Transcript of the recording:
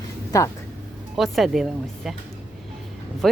Так, оце дивимося.